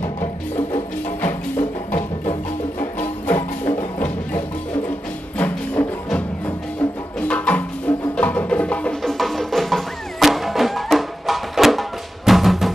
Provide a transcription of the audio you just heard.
(no speech)